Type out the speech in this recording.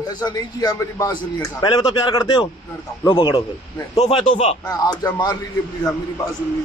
ऐसा नहीं जी, आप मेरी बात सुनिए साहब। पहले बताओ प्यार करते हो? करता हूँ। लो पकड़ो फिर, तोहफा है तोहफा। आप जब मार लीजिए प्लीज, आप मेरी बात सुन लीजिए।